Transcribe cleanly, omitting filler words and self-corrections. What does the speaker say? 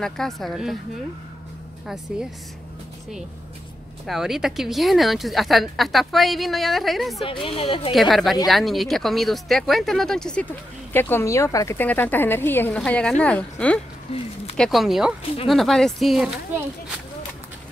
La casa, ¿verdad? Así es. Sí. Ahorita aquí viene, don Chusito. Hasta fue y vino ya de regreso. Ya viene de regreso. Qué barbaridad, niño. ¿Y qué ha comido usted? Cuéntenos, don Chusito. ¿Qué comió para que tenga tantas energías y nos haya ganado? ¿Mm? ¿Qué comió? No nos va a decir.